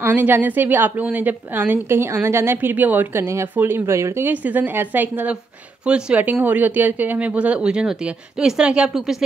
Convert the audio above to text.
आने जाने से भी आप लोगों ने जब कहीं आना जाना है फिर भी अवॉइड करने हैं फुल एम्ब्रॉयडरी, क्योंकि सीज़न ऐसा है, इतना ज़्यादा फुल स्वेटिंग हो रही होती है कि हमें बहुत ज़्यादा उलझन होती है। तो इस तरह के आप टू पीस।